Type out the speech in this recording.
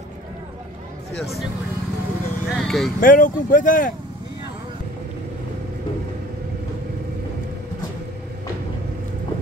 Yes. Okay. Mɛ e nɔ kun gbetɛ.